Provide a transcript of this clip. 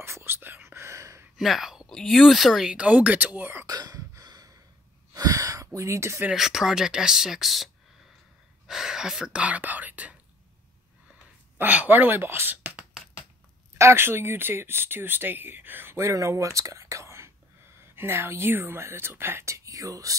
Powerful as them. Now, you three, go get to work. We need to finish Project S6. I forgot about it. Oh, right away, boss. Actually, you two stay here. We don't know what's gonna come. Now you, my little pet, you'll